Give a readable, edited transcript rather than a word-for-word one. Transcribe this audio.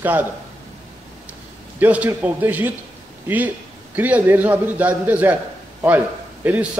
Deus tira o povo do Egito e cria neles uma habilidade no deserto. Olha, eles